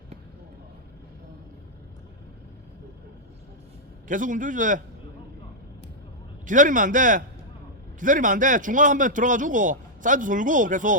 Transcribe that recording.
계속 움직여줘. 기다리면 안 돼. 기다리면 안 돼. 중앙 한번 들어가주고 사이드 돌고 계속.